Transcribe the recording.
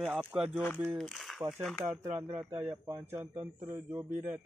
आपका जो भी पाचन तंत्र रहता है या पाचन तंत्र जो भी रहता।